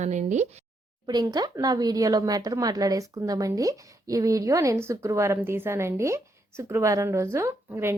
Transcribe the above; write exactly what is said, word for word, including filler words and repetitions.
అండి. ఇప్పుడు ఇంకా నా వీడియోలో మ్యాటర్ మాట్లాడేసుకుందామండి. ఈ వీడియో నేను శుక్రవారం తీసానండి. శుక్రవారం రోజు రెండు.